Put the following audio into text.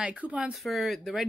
My coupons for the Red